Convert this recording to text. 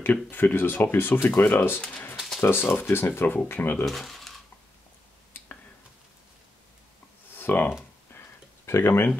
Gibt für dieses Hobby so viel Geld aus, dass auf das nicht drauf ankommen darf. So, Pergament.